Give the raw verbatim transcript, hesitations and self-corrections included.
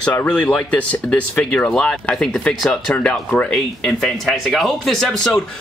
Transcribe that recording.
So I really like this, this figure a lot. I think the fix-up turned out great and fantastic. I hope this episode